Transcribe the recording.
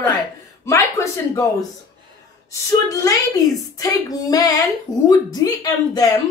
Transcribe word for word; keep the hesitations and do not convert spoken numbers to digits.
Right. My question goes, should ladies take men who D M them?